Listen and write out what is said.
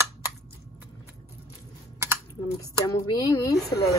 Lo mixteamos bien y se lo